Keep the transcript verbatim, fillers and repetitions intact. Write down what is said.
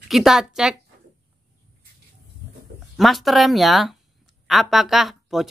Kita cek master remnya apakah bocor.